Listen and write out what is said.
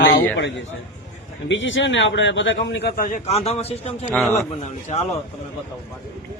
લઈ જાય. ઉપડી જશે. બીજી છે ને, આપણે બધા કંપની કરતા જે કાંધામાં સિસ્ટમ છે ને, એ અલગ બનાવેલી છે. હાલો, તમને બતાવું પાછું.